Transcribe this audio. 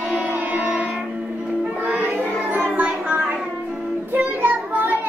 My heart to the.